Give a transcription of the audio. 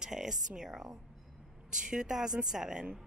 Mural, 2007.